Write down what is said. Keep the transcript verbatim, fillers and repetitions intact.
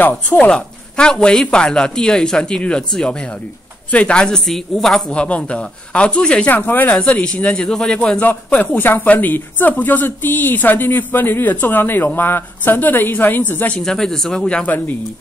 错了，它违反了第二遗传定律的自由配合律，所以答案是 C，无法符合孟德。好，D 选项，同源染色体形成减数分裂过程中会互相分离，这不就是第一遗传定律分离率的重要内容吗？成对的遗传因子在形成配子时会互相分离。